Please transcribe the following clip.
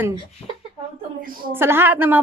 Sa lahat ng mga